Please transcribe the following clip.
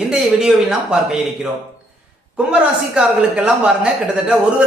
இன்றைய வீடியோவில் நாம் பார்க்க இருக்கிறோம். கும்பராசிக்காரர்களுக்கெல்லாம் பாருங்க, கிட்டத்தட்ட ஒரு